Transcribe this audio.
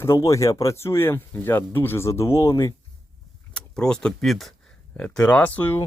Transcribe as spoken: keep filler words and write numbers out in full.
Технологія працює, я дуже задоволений. Просто під е, терасою.